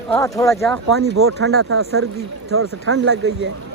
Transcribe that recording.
थोड़ा जा पानी बहुत ठंडा था, सर्दी थोड़ा सा ठंड लग गई है।